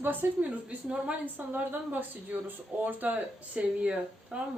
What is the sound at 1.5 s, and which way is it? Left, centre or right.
A woman's voice, right.